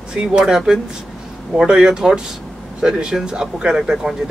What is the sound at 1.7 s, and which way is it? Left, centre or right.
Speech, centre.